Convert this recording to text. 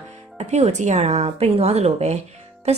အဖေကိုကြည့်ရတာပိန်သွားသလိုပဲ။